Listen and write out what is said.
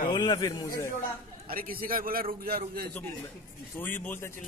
बोलना फिर मुझे। अरे किसी का बोला रुक जा रुक जा। तो तू ही बोलता।